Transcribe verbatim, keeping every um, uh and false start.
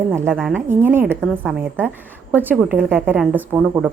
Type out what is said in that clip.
നല്ലതാണ്. ഇങ്ങനെ എടുക്കുന്ന സമയത്ത് കൊച്ചു കുട്ടികൾക്കൊക്കെ രണ്ട് സ്പൂണ് കൊടുക്കും.